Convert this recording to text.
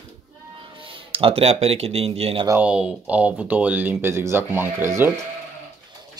A treia pereche de indieni au avut ouăle limpezi exact cum am crezut.